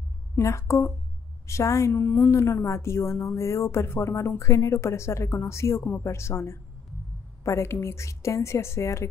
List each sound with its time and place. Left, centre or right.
0.4 s a woman's voice: left